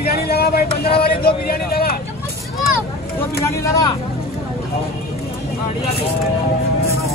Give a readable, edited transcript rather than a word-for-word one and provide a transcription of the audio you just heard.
बिरयानी लगा भाई, 15 वाली दो बिरयानी लगा, दो बिरयानी लगा।